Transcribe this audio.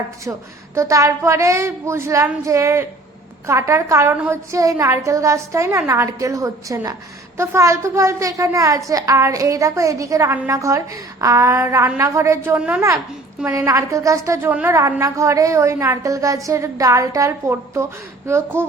কাটছো? তো তারপরে বুঝলাম যে কাটার কারণ হচ্ছে এই নারকেল গাছটাই না নারকেল হচ্ছে না, তো ফালতু ফালতু এখানে আছে। আর এই দেখো এদিকে রান্নাঘর, আর রান্নাঘরের জন্য না মানে নারকেল গাছটার জন্য রান্নাঘরে ওই নারকেল গাছের ডাল টাল পড়তো, তো খুব।